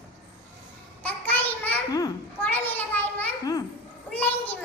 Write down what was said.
தக்காளி ma'am. குடமிளகாய் ma'am. முள்ளங்கி.